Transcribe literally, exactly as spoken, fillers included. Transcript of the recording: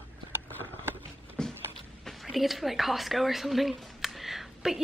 I think it's from like Costco or something. But